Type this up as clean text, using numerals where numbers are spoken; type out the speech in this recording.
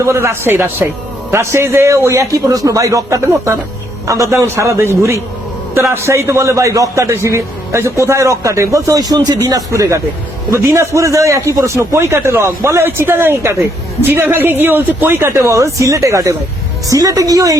বলে রাজশাহী, রাজশাহী, রাজশাহী যে ওই একই প্রশ্ন, ভাই রক কাটেন আপনারা? আমরা তেমন সারা দেশ ঘুরি, তো রাজশাহীতে বলে ভাই রক কাটে শিবির। কোথায় রক কাটে? বলছে ওই শুনছি দিনাজপুরে কাটে। এবার দিনাজপুরে যায় একই প্রশ্ন, কই কাটে রক? বলে ওই চিটাগাঙে কাটে। চিটাগাঙে গিয়ে বলছে কই কাটে? বলে সিলেটে কাটে ভাই। সিলেটে গিয়ে এই।